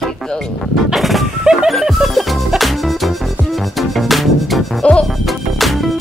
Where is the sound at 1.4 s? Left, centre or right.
Centre.